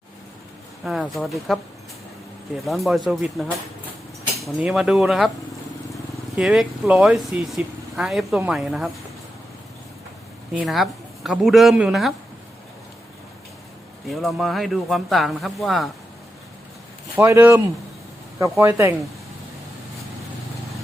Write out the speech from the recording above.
สวัสดีครับ เพจร้านบอยเซอร์วิสนะครับ วันนี้มาดูนะครับ KX 140 RF ตัวใหม่นะครับ นี่นะครับคาบูเดิมอยู่นะครับ เดี๋ยวเรามาให้ดูความต่างนะครับว่า คอยเดิมกับคอยแต่ง